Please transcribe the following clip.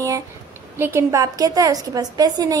है, लेकिन बाप कहता है उसके पास पैसे नहीं।